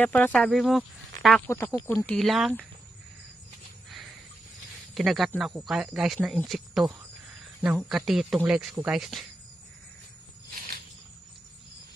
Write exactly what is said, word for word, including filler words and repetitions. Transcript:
Kaya pala sabi mo, takot ako kunti lang. Kinagat na ako guys ng insekto ng katitong legs ko guys.